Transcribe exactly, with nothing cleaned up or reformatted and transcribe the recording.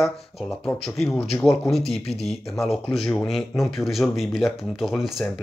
Con l'approccio chirurgico alcuni tipi di malocclusioni non più risolvibili appunto con il semplice.